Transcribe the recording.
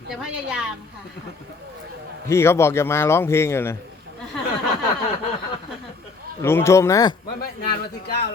จะพยายามค่ะ พี่เขาบอกจะมาร้องเพลงอยู่นะ ลุงชมนะ ไม่งานวันที่9